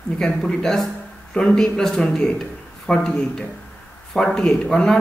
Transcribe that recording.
You can put it as 20 plus 28, 48. 48,